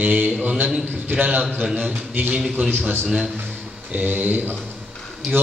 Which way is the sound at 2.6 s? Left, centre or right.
Right.